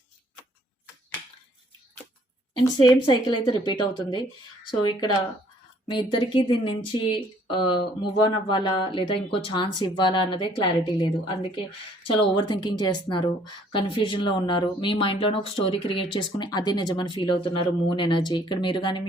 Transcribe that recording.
And same cycle అయితే repeat అవుతుంది. So ఇక్కడ మీ ఇద్దరికి దీని నుంచి మూవ్ ఆన్ అవ్వాలా లేదా ఇంకో ఛాన్స్ ఇవ్వాలా అన్నదే క్లారిటీ లేదు. అందుకే చాలా ఓవర్ థింకింగ్ చేస్తున్నారు, కన్ఫ్యూజన్లో ఉన్నారు. మీ మైండ్లోనే ఒక స్టోరీ క్రియేట్ చేసుకుని అదే నిజమని ఫీల్ అవుతున్నారు. మూన్ ఎనర్జీ ఇక్కడ మీరు కానీ.